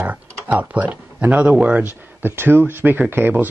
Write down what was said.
Output. In other words, the two speaker cables